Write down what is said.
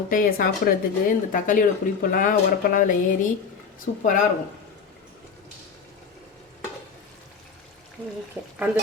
முட்டையை சாப்பிட்றதுக்கு இந்த தக்காளியோட புளிப்பெல்லாம் உரப்பெல்லாம் அதில் ஏறி சூப்பராக இருக்கும். ஓகே, அந்த.